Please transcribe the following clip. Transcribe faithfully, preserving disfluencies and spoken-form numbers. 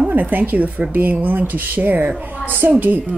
I want to thank you for being willing to share so deep.